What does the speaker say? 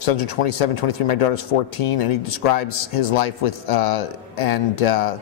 Sons are 27, 23, my daughter's 14, and he describes his life with, and